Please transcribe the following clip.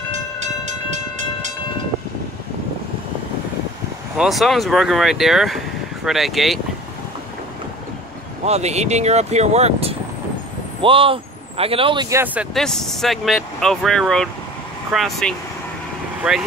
Well, something's broken right there for that gate. Well, the Edinger up here worked. Well, I can only guess that this segment of railroad crossing right